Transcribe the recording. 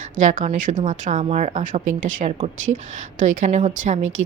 যার কারণে শুধুমাত্র আমার শপিংটা শেয়ার করছি। তো এখানে হচ্ছে আমি